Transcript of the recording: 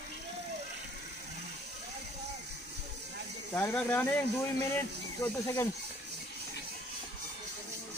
4 bag running, 2 minute 14 second.